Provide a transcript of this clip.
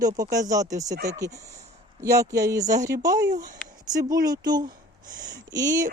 Показати все-таки, як я її загрібаю, цибулю ту, і